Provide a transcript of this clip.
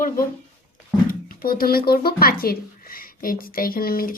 করব। প্রথমে করব 5-এর। এই তাই এখানে আমি।